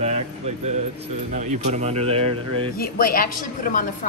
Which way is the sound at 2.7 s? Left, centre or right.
Left.